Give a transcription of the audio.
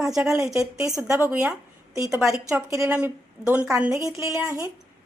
भाज्या घालायच्या आहेत ते सुद्धा बघूया. तर इथं बारीक चॉप केलेला मी 2 कांदे घेतलेले आहेत.